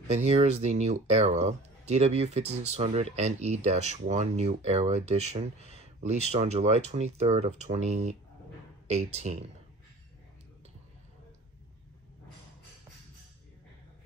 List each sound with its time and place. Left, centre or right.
0.1 s speech: right